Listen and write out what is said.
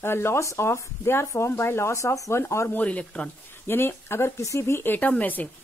Loss of, they are form by loss of one or more electron. यानी अगर किसी भी एटम में से